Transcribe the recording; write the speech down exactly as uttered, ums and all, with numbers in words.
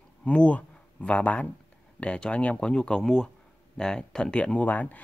mua và bán để cho anh em có nhu cầu mua. Đấy, thuận tiện mua bán.